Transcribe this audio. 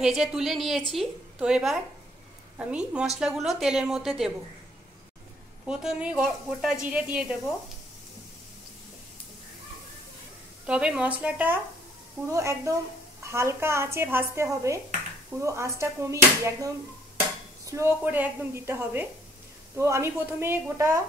ভেজে তুলে নিয়েছি। তো এবার আমি মশলাগুলো তেলের মধ্যে দেব। প্রথমে গোটা জিরে দিয়ে দেব। তবে মশলাটা পুরো একদম হালকা আঁচে ভাজতে হবে, পুরো আঁচটা কমিয়ে দিয়ে একদম স্লো করে একদম দিতে হবে। তো আমি প্রথমে গোটা